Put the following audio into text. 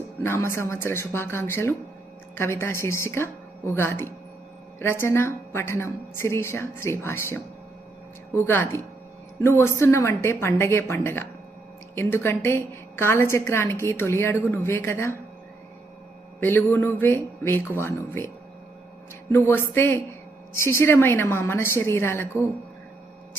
నామ సంవత్సర శుభాకాంక్షలు. కవితా శీర్షిక ఉగాది. రచన పఠనం శిరీష శ్రీభాష్యం. ఉగాది నువ్వు వస్తున్నవంటే పండగే పండగ. ఎందుకంటే కాలచక్రానికి తొలి అడుగు నువ్వే కదా. వెలుగు నువ్వే, వేకువ నువ్వే. నువ్వొస్తే శిశిరమైన మా మన శరీరాలకు.